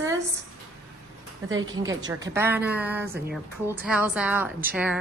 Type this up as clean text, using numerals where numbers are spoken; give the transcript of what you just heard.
Where they can get your cabanas and your pool towels out and chairs.